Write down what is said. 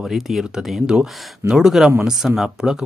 ರೀತಿ ಇರುತ್ತದೆ ಎಂದು ನೋಡುಗರ ಮನಸ್ಸನ್ನ ಪುಳಕ.